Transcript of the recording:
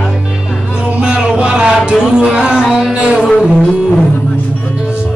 No matter what I do, I'll never lose.